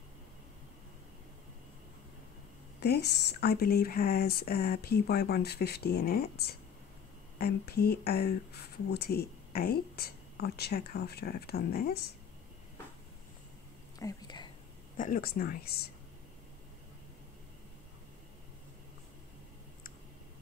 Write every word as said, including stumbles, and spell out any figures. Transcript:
This, I believe, has a P Y one fifty in it and P O forty-eight. I'll check after I've done this. There we go. That looks nice.